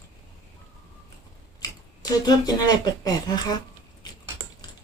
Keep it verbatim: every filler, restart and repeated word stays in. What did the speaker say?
เธอชอบกินอะไรแปลกๆนะคะ